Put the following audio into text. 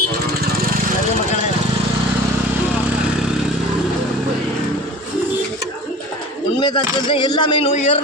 மக்களே, உண்மைதான் சொல்றேன், எல்லா மீனும்.